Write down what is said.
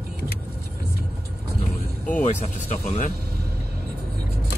Always have to stop on there.